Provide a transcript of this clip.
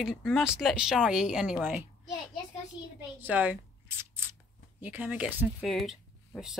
We must let Shy eat anyway. Yeah, let's go see the baby. So, you come and get some food with.